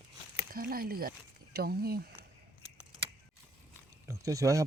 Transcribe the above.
ขาลายเลือด จ่องแฮง ดอกสวยๆ ครับ